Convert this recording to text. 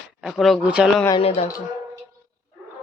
এখনো গুছানো হয়নি দেখো।